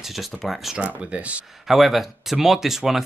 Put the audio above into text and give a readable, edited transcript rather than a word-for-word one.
To just the black strap with this. However, to mod this one, I